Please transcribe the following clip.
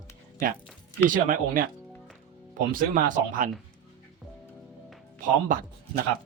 เนี่ยพี่เชื่อไหมองค์เนี่ย ผมซื้อมา 2,000 พร้อมบัตรนะครับ